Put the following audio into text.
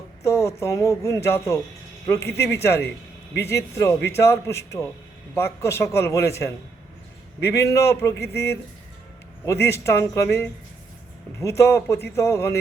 সত্য ও তমগুণজাত প্রকৃতি বিচারে বিচিত্র বিচারপুষ্ট বাক্য সকল বলেছেন। বিভিন্ন প্রকৃতির অধিষ্ঠানক্রমে ভূত পতিত গণের।